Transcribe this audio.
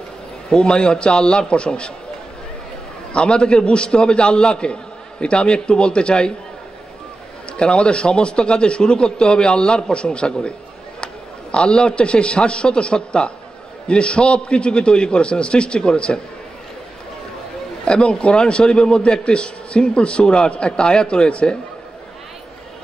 হু মানে হচ্ছে আল্লাহর প্রশংসা। আমাদেরকে বুঝতে হবে যে আল্লাহকে, এটা আমি একটু বলতে চাই, কারণ আমাদের সমস্ত কাজে শুরু করতে হবে আল্লাহর প্রশংসা করে। আল্লাহ হচ্ছে সেই শাশ্বত সত্তা যিনি সব কিছুকে তৈরি করেছেন, সৃষ্টি করেছেন। এবং কোরআন শরীফের মধ্যে একটি সিম্পল সূরা, একটা আয়াত রয়েছে।